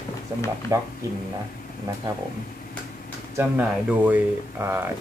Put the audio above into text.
สำหรับ dog กินนะครับผม จำหน่ายโดย